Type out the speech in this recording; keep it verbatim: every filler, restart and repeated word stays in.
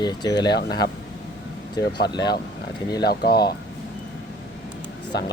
เจอแล้วนะครับ เจอพอร์ตแล้วอ่าทีนี้เราก็ สั่ง